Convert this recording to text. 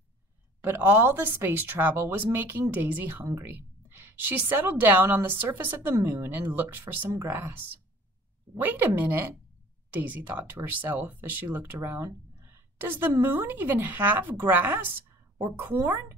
But all the space travel was making Daisy hungry. She settled down on the surface of the moon and looked for some grass. Wait a minute, Daisy thought to herself as she looked around. Does the moon even have grass or corn?